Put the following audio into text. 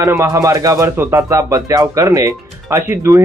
महामार्गावर स्वतःचा बचाव करणे अशी दुहेरी.